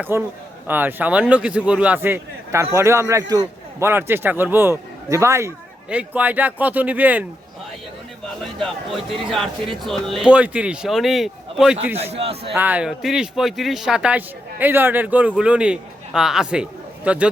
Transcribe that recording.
এখন সামান্য কিছু গরু আছে, তারপরেও আমরা একটু বলার চেষ্টা করব যে ভাই এই কয়টা কত নেবেন? 35, 38, 40। 35, উনি 35, 30, 35, 27 এই ধরনের গরুগুলো উনি আছে। তো যদি।